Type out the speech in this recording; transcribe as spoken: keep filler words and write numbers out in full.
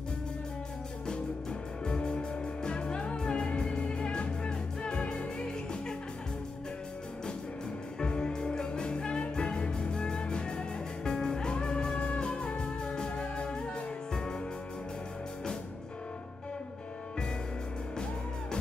Hello, Aphrodite. Come with that night forever. Eyes.